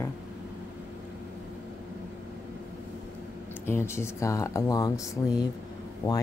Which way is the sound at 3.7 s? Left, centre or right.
Centre.